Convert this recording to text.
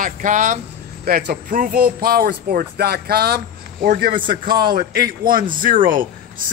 Com. That's approvalpowersports.com, or give us a call at 810-6.